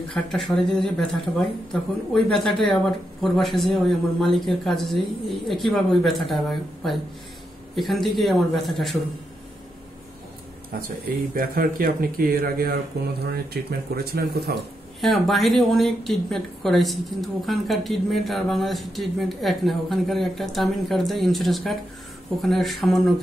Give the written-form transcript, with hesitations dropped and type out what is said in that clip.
খাটটা সরে দিয়ে যে ব্যথাটা পাই, তখন ওই ব্যথাটাই আবার প্রবাসে যে ওই আমার মালিকের কাজে যেই একইভাবে ওই ব্যথাটা পাই, এখান থেকেই আমার ব্যথাটা শুরু। আচ্ছা, এই ব্যথার কি আপনি কি এর আগে আর কোনো ধরনের ট্রিটমেন্ট করেছিলেন কোথাও? হ্যাঁ, বাইরে অনেক ট্রিটমেন্ট করাইছি, কিন্তু ওখানকার ট্রিটমেন্ট আর বাংলাদেশের ট্রিটমেন্ট এক না। ওখানকার একটা তামিন কার্ড দেয়, ইন্স্যুরেন্স কার্ড, ওখানে সামান্য।